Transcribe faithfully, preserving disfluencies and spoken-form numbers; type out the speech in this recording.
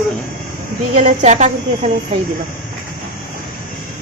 বিকেলে চাটা কিন্তু এখানে খাইয়ে দিলাম।